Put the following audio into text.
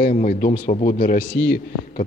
Дом Свободной России.